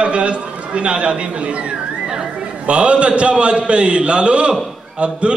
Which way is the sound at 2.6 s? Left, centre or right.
Right.